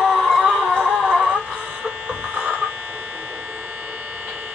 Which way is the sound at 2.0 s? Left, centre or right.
Right.